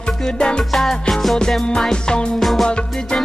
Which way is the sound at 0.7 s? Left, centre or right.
Centre.